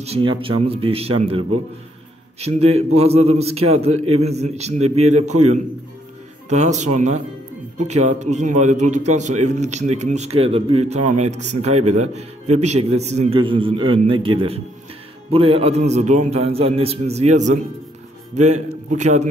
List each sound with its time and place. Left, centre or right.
0.0 s a man's voice: right